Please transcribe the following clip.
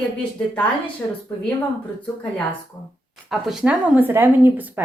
Я більш детальніше розповім вам про цю коляску. А почнемо ми з ремені безпеки.